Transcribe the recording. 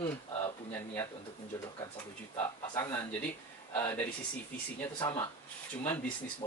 Punya niat untuk menjodohkan 1 juta pasangan. Jadi dari sisi visinya itu sama, cuman bisnis.